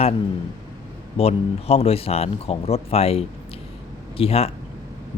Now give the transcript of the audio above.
าน บนห้องโดยสารของรถไฟ กิฮะ